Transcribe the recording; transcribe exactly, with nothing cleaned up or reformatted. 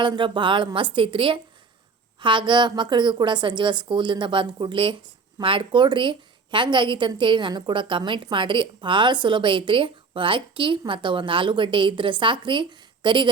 ಅಂದ್ರೆ ಭಾಳ ಮಸ್ತ್ ಐತ್ರಿ. ಹಾಗೆ ಮಕ್ಕಳಿಗೂ ಕೂಡ ಸಂಜೆ ಸ್ಕೂಲಿಂದ ಬಂದ ಕೂಡಲೇ ಮಾಡಿಕೊಡ್ರಿ. ಹೆಂಗಾಗೈತೆ ಅಂತೇಳಿ ನನಗೆ ಕೂಡ ಕಮೆಂಟ್ ಮಾಡಿರಿ. ಭಾಳ ಸುಲಭ ಐತ್ರಿ. ಅಕ್ಕಿ ಮತ್ತು ಒಂದು ಆಲೂಗಡ್ಡೆ ಇದ್ರೆ ಸಾಕ್ರಿ. ಗರಿ.